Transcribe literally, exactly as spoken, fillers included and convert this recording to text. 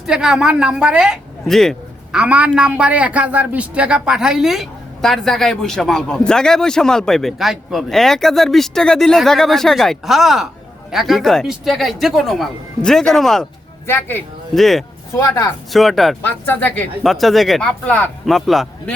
টাকা আমার নাম্বারে। জি। আমার নাম্বারে এক হাজার বিশ টাকা পাঠাইলি তার জায়গায় বসে মাল পাবে। জায়গায় বসে মাল পাইবে। গাইড পাবে। এক হাজার বিশ টাকা দিলে জায়গায় বসে গাইড। হ্যাঁ, এক হাজার বিশ টাকায় যে কোনো মাল। যে কোনো মাল। জ্যাকেট, জি, সোয়াটার, সোয়াটার, বাচ্চা জ্যাকেট, বাচ্চা জ্যাকেট, মাফলার, মাপলা।